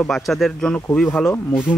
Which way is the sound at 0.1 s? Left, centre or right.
Centre.